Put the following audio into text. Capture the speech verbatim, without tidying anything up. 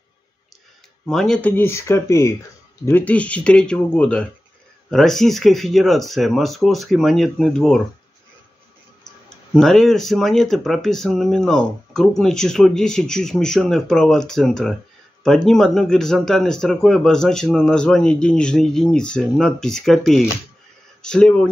Монета десять копеек две тысячи третьего года. Российская Федерация, Московский монетный двор. На реверсе монеты прописан номинал, крупное число десять, чуть смещенное вправо от центра. Под ним одной горизонтальной строкой обозначено название денежной единицы, надпись «копеек». Слева